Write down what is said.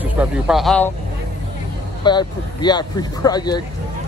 Subscribe to your Al VIP Project.